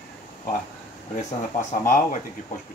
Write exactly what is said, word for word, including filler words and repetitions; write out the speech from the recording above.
Ó, a Alessandra passa mal, vai ter que ir para o hospital.